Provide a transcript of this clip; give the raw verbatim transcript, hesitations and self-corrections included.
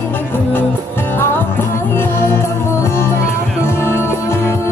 Apa yang kamu mau?